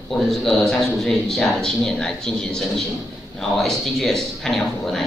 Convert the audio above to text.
或者这个35岁以下的青年来进行申请。然后 SDGs 看你要符合哪。